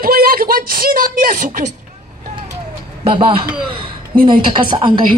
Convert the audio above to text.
Yake kwa jina la Yesu Kristo. Baba, ninaitakasa anga hii.